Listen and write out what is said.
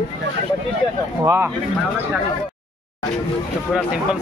ବାହ। ତ ପୁରା ସିମ୍ପଲ୍।